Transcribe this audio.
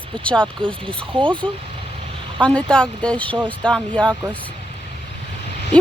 Спочатку з лісхозу, а не так десь щось там якось. І